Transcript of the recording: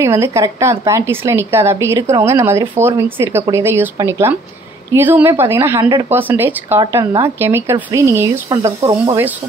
வந்து கரெக்டாக அது பேண்டிஸில் நிற்காது. அப்படி இருக்கிறவங்க இந்த மாதிரி 4 விங்ஸ் இருக்கக்கூடியதை யூஸ் பண்ணிக்கலாம். இதுவுமே பார்த்தீங்கன்னா 100% காட்டன் தான், கெமிக்கல் ஃப்ரீ. நீங்கள் யூஸ் பண்ணுறதுக்கு ரொம்பவே.